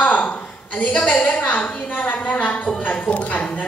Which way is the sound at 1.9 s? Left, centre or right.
Left.